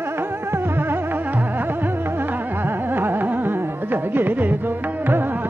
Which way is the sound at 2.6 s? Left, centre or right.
Right.